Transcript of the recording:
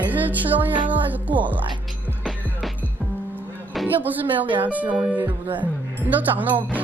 每次吃东西它都一直过来，又不是没有给它吃东西，对不对？你都长那么。